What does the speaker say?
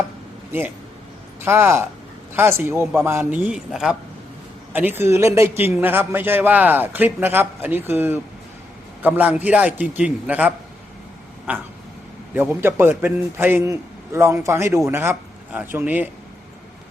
เนี่ย ถ้า 4 โอห์มประมาณนี้นะครับ อันนี้คือเล่นได้จริงนะครับ ไม่ใช่ว่าคลิปนะครับ อันนี้คือ กำลังที่ได้จริง ๆนะครับ เดี๋ยวผมจะเปิดเป็นเพลงลองฟังให้ดูนะครับช่วงนี้